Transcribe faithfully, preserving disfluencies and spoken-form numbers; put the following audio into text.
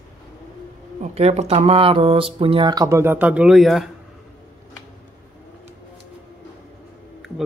Oke, pertama harus punya kabel data dulu ya. Kabel